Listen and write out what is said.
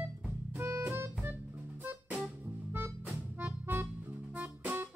(no speech)